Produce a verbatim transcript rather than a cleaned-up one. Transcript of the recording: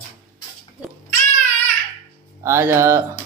आ जा।